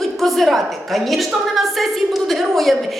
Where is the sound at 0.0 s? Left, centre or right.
Centre.